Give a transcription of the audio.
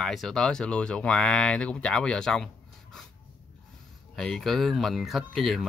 Sửa tới sửa lui sửa hoài nó cũng chả bao giờ xong. Thì cứ mình thích cái gì.